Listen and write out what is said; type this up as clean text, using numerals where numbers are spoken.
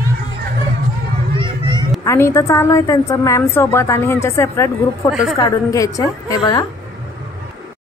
आणि इथं चालू आहे त्यांचं मॅम सोबत आणि ह्यांच्या separate group photos काढून घ्यायचे. हे बघा.